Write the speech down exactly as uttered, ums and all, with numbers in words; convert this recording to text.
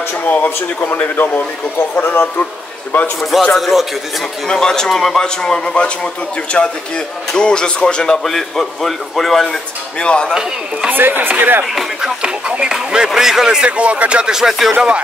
Бачимо взагалі нікому невідомого Міку Кохонена тут. І бачимо дівчат. двадцять років, дивіться, які І ми бачимо, ми бачимо, ми бачимо тут дівчат, які дуже схожі на болі- бо- бо- вболівальниць Мілана. Сихівський реп. Ми приїхали з Сихова качати Швецію, давай!